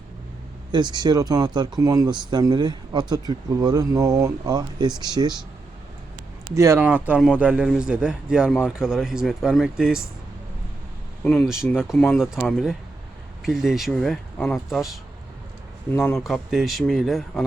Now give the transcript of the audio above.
Eskişehir Oto Anahtar Kumanda Sistemleri, Atatürk Bulvarı No 10A, Eskişehir. Diğer anahtar modellerimizde de diğer markalara hizmet vermekteyiz. Bunun dışında kumanda tamiri, pil değişimi ve anahtar nano kap değişimi ile.